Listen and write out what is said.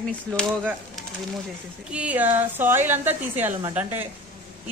స్లోగా రిమూవ్ చేసేసి ఈ సాయిల్ అంతా తీసేయాలన్నమాట. అంటే.